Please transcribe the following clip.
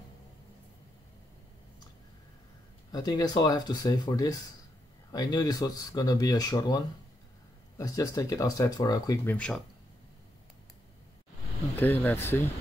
I think that's all I have to say for this. I knew this was gonna be a short one. Let's just take it outside for a quick beam shot. Okay, let's see.